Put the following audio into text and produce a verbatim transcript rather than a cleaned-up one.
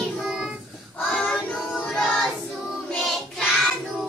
Onu rozu mekanu.